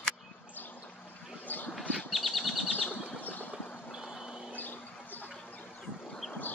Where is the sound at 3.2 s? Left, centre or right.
Left.